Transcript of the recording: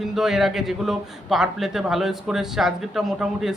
এর আগে যেগুলো পাওয়ার প্লেতে ভালো স্কোর এসছে, আজকেরটা মোটামুটি।